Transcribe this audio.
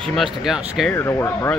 She must have got scared or it broke.